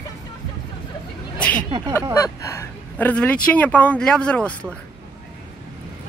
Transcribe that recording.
Развлечение, по-моему, для взрослых.